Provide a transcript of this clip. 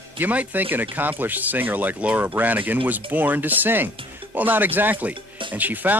You might think an accomplished singer like Laura Branigan was born to sing. Well, not exactly. And she found